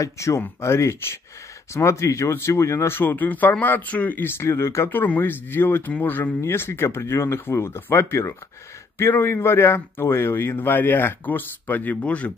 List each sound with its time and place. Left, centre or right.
0.0 s speech: left; by 12.3 s centre